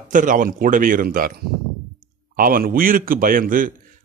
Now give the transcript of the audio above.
கர்த்தர் அவன் கூடவே இருந்தார். அவன் உயிருக்கு பயந்து.